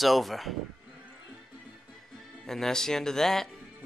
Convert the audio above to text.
It's over. And that's the end of that.